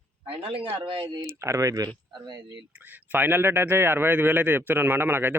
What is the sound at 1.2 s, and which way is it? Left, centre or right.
Speech, right.